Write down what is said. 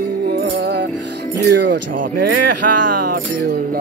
You taught me how to love.